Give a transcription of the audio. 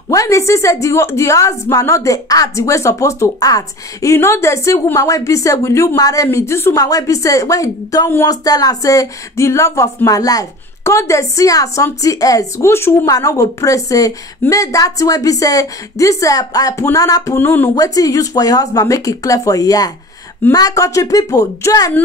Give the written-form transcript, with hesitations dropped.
When e see say the husband no dey act the way e suppose to act, e no dey see woman wey be say, "Will you marry me?" This woman wey be say, wey don once tell am say, "The love of my life," come dey see am something else. Which woman no go pray say make that thing wey be say this punana pununu wetin e use for your husband make e clear for e eye? My country people, Joy.